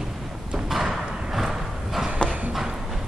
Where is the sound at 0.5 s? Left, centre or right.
Centre.